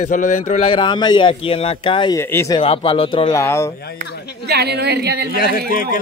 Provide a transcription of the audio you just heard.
Solo dentro de la grama y aquí en la calle. Y se va para el otro lado. Ya no se ría del mal.